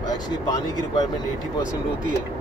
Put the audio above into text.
Actually पानी की requirement 80% होती है।